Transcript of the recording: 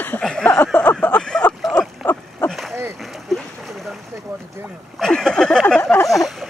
Hey, the least you could have done is take her out to dinner.